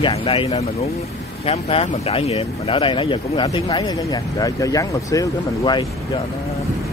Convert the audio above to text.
Gần đây nên mình muốn khám phá, mình trải nghiệm. Mình ở đây nãy giờ cũng đã tiếng mấy rồi cả nhà, để cho vắng một xíu cái mình quay cho nó.